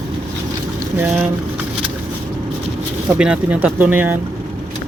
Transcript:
Yan. Tabi natin yung tatlo na yan.